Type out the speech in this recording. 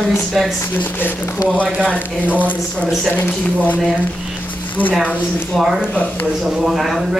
Respects with the call I got in August from a 70-year-old man who now lives in Florida but was a Long Island